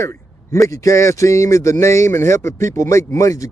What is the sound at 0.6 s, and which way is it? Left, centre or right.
Speech, left.